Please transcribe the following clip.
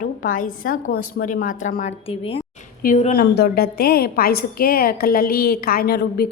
ಪಾಯಸ, ಕೋಸಂಬರಿ ಮಾತ್ರ ಮಾಡ್ತೀವಿ. ಇವರು ನಮ್ಮ ದೊಡ್ಡತ್ತೆ. ಪಾಯಸಕ್ಕೆ ಕಲ್ಲಲ್ಲಿ ಕಾಯಿನ ರುಬ್ಬಿ.